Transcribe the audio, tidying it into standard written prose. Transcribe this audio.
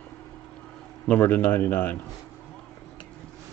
Number to 99.